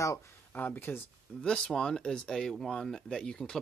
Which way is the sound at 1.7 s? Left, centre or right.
Centre.